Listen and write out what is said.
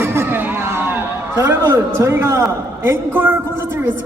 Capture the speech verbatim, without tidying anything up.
자, 여러분, 저희가 앵콜 콘서트를 위해서.